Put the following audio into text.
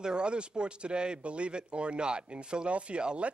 There are other sports today, believe it or not. In Philadelphia, a